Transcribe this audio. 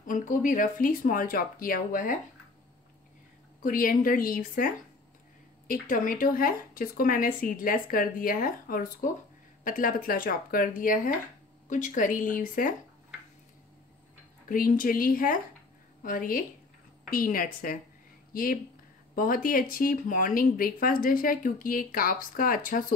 उनको भी रफली स्मॉल चॉप किया हुआ है। कोरिएंडर लीव्स है, एक टोमेटो है जिसको मैंने सीडलेस कर दिया है और उसको पतला पतला चॉप कर दिया है। कुछ करी लीव्स है, ग्रीन चिली है और ये पीनट्स है। ये बहुत ही अच्छी morning breakfast dish है क्योंकि ये कार्ब्स का अच्छा।